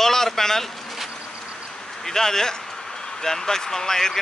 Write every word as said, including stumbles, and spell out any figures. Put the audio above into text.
Solar panel இதான் அது. இது அன்பாக்ஸ் பண்ணலாம். ஏற்கனவே.